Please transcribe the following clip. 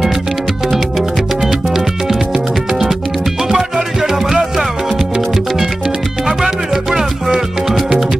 Ụgbọdọrọ ije na Malaysia o. Agbẹ́bìrì ekúrẹ́ nso.